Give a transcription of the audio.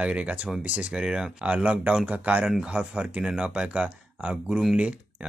लागिरहेका छौँ। विशेष गरेर लकडाउनका कारण घर फर्किन नपाएका गुरुङले।